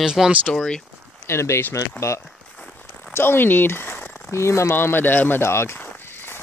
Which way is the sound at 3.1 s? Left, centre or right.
Left.